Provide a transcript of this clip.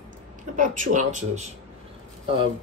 About 2 ounces of